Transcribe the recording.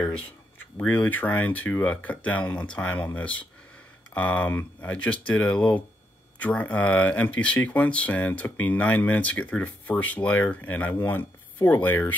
Really trying to cut down on time on this. I just did a little empty sequence and it took me 9 minutes to get through the first layer, and I want 4 layers.